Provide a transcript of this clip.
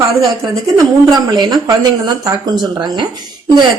பாதுகாக்கிறதுக்கு இந்த மூன்றாம் அலையெல்லாம் குழந்தைங்க தான் தாக்குன்னு சொல்றாங்க. இந்த